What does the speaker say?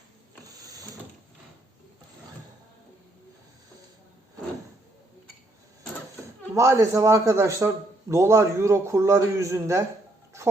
Maalesef arkadaşlar dolar euro kurları yüzünden çok